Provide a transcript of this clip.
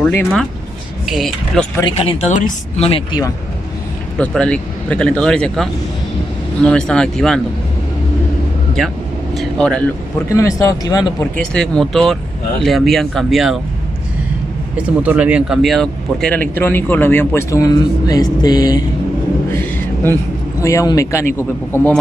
Problema que los precalentadores no me activan. Los precalentadores de acá no me están activando. ¿Ya? Ahora, ¿por qué no me estaba activando? Porque este motor le habían cambiado. Este motor le habían cambiado porque era electrónico, le habían puesto un mecánico con bomba.